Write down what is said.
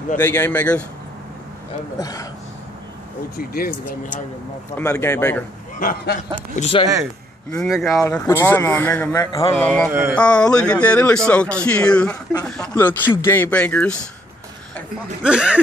They gangbangers. What you did is got me higher than motherfucker. I'm not a gangbanger. What'd you say? Hey, this nigga all the cologne on, nigga, hurt my motherfucker. Oh, look at that. It looks so cute. Little cute gangbangers.